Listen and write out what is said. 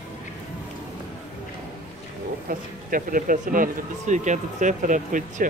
Och träffade personalen, var besviken jag inte träffade på ett.